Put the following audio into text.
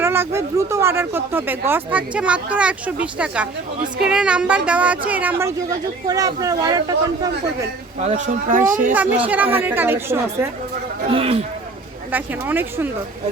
ভালো লাগবে দ্রুত অর্ডার করতে হবে। গজ থাকছে মাত্র 120 টাকা। স্ক্রিনে নাম্বার দেওয়া আছে, এই নাম্বারে যোগাযোগ করে আপনারা অর্ডারটা কনফার্ম করবেন। কালেকশন প্রায় শেষ। কম দামে সেরা মানের একটা কালেকশন। আছে। দেখেন অনেক সুন্দর।